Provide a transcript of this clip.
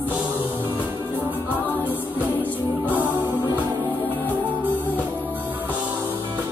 No, all his nature.